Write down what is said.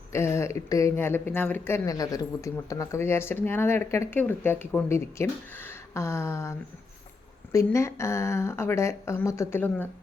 ഇട്ട് കഴിഞ്ഞാൽ പിന്നെ അവർക്ക് തന്നെയല്ലേ അതൊരു ബുദ്ധിമുട്ടെന്നൊക്കെ വിചാരിച്ചിട്ട് ഞാനത് ഇടയ്ക്കിടയ്ക്ക് വൃത്തിയാക്കിക്കൊണ്ടിരിക്കും. പിന്നെ അവിടെ മൊത്തത്തിലൊന്ന്.